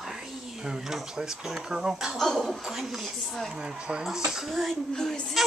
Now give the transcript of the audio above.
Are you? New place, pretty girl. Oh, goodness. New place. Oh, goodness.